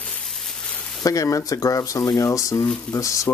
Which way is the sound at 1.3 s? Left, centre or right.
Left.